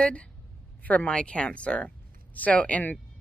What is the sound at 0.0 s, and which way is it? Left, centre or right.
Speech, left.